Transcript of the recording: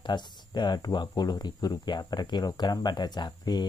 atas Rp20.000 per kilogram pada cabai.